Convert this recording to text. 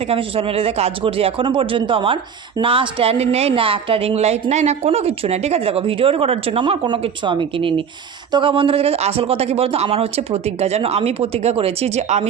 থেকে আমি সোশ্যাল মিডিয়াতে কাজ করছি, এখনও পর্যন্ত আমার না স্ট্যান্ড নেই, না একটা রিং লাইট নেই, না কোনো কিছু নেই, ঠিক আছে। দেখো ভিডিও করার জন্য আমার কোনো কিছু আমি কিনিনি। তো বন্ধুরা, আসল কথা কী বলতো, আমার হচ্ছে প্রতিজ্ঞা, জানো আমি প্রতিজ্ঞা করেছি যে আমি।